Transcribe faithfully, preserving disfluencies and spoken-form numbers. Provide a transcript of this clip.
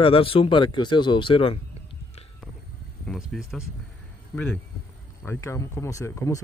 A dar zoom para que ustedes observen unas vistas. Miren, ahí cómo se, cómo se.